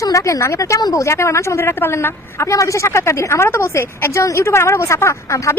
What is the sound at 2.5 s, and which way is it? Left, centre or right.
A woman's voice, left.